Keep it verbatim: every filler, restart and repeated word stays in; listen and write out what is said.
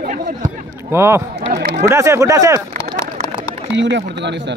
Oh, good save, good save. കൂടി അപ്പുറത്ത്.